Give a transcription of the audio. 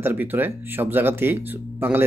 তার ভিতরে সব জায়গাতেই বাঙালি।